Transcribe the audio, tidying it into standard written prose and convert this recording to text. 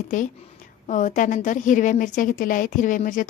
घेते. त्यानंतर हिरव्या मिरच्या घेतलेल्या आहेत. हिरव्या मिरच्या.